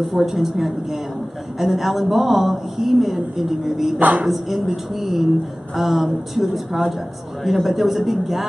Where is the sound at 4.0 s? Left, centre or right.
Right.